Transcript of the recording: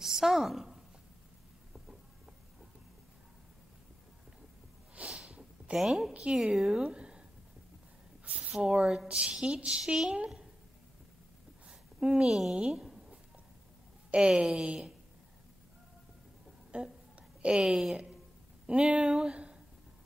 Song. Thank you for teaching me a new